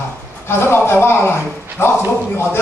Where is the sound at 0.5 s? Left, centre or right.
Left.